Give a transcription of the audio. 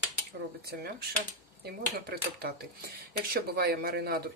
Робиться м'якше і можна притоптати. Якщо буває маринаду.